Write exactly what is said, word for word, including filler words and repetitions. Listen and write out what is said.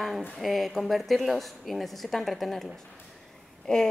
eh, convertirlos y necesitan retenerlos. Eh,